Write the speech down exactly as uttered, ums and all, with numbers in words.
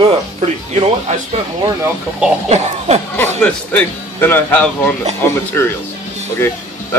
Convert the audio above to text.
Uh, pretty, you know what? I spent more on alcohol on this thing than I have on, on materials. Okay?